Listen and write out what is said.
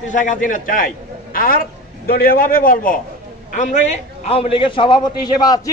শেখ হাসিনা চাই। আর দলীয়ভাবে বলবো, আমরা আওয়ামী লীগের সভাপতি হিসেবে আছি।